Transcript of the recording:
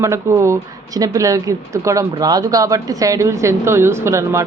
మనకు చిన్నపిల్లలకి తొక్కడం రాదు కాబట్టి సైడ్ వీల్స్ ఎంతో యూస్ఫుల్ అనమాట.